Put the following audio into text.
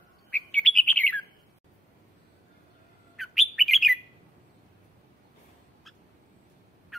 (no speech)